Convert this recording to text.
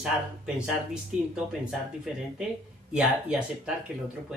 Pensar distinto, pensar diferente y aceptar que el otro puede.